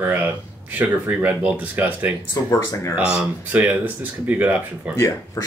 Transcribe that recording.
A sugar-free Red Bull, disgusting. It's the worst thing there is. So yeah, this could be a good option for me. Yeah, for